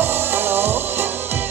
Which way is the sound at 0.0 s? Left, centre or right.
Right.